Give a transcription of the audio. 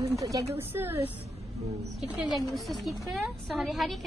Untuk jaga usus. Kita kena jaga usus kita. So hari-hari.